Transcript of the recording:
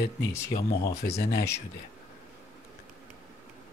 نیست یا محافظه نشده.